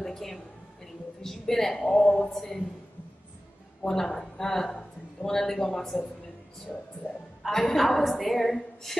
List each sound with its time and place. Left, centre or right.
0.0 s a sound: centre
1.2 s speech: centre
3.8 s speech: centre
7.0 s a man's voice: right
7.4 s a woman's voice: centre